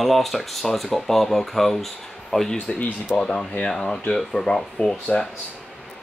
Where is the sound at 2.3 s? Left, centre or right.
Left.